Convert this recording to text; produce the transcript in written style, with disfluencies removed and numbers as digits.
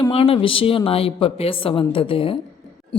முக்கியமான விஷயம் நான் இப்போ பேச வந்தது.